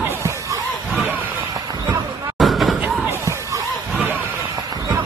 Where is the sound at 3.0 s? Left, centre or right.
Right.